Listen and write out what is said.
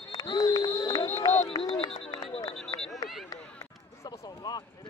This is almost on lock.